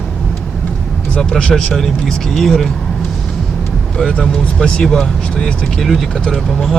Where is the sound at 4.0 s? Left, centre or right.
Centre.